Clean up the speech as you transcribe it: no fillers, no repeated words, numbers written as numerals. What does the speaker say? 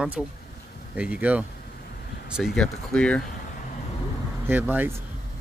There you go. So you got the clear headlights.